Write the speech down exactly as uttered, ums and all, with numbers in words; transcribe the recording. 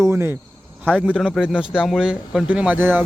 होऊ नये हा एक मित्रांनो प्रयत्न असतो. त्यामुळे कंटिन्यू माझ्या या.